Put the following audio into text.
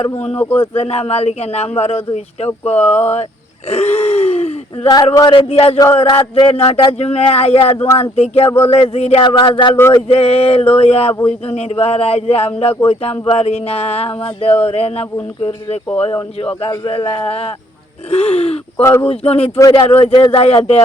ফোনও করছে না, মালিকের নাম্বারও সুইচ অফ কয়। তারপরে দিয়া রাত্রে 9টার সময় আইয়া দোকান থেকে বলে জিরা বাজা লইছে, লইয়া বুঝতুনির বার আইছে, আমরা কইতাম পারি না। আমার দেওরে না ফোন করছে, কয় সকালবেলা কয় বুঝকুনি তৈরা রয়েছে, যাইয়া।